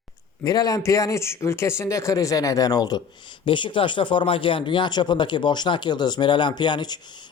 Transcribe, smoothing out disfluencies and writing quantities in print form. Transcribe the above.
Miralem Pjanic ülkesinde krize neden oldu. Beşiktaş'ta forma giyen dünya çapındaki Boşnak yıldız Miralem Pjanic,